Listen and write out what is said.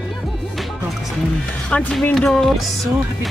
Auntie Rindo. So happy.